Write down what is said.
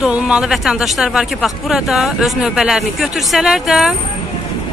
Olmalı vətəndaşlar var ki, bax burada öz növbələrini götürsələr də.